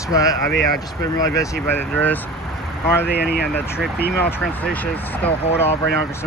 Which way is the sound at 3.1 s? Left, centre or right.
Left.